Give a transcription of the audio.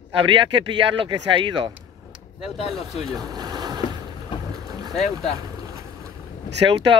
Habría que pillar lo que se ha ido. Ceuta es lo suyo. Ceuta. Ceuta.